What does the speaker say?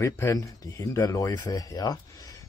Rippen, die Hinterläufe, ja.